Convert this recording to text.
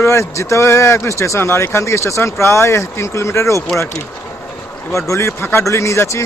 এবার যেতে হবে একদম স্টেশন, আর এখান থেকে স্টেশন প্রায় 3 কিলোমিটারের ওপর আর কি। এবার ডলি, ফাঁকা ডলি নিয়ে যাচ্ছি।